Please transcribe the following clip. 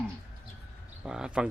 ปาดฟัง